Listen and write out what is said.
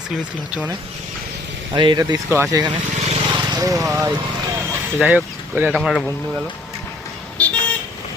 School school হচ্ছে মানে। আরে এটা তো স্কুল আছে এখানে। আরে ভাই, তো যাই হোক, এটা আমার একটা বন্ধু গেল।